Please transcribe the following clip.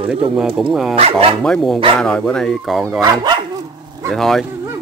Thì nói chung cũng còn mới mua hôm qua rồi, bữa nay còn đồ ăn vậy thôi.